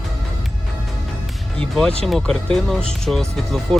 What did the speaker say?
І бачимо картину, що світлофор